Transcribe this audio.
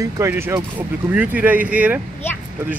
Nu kan je dus ook op de community reageren. Ja. Dat is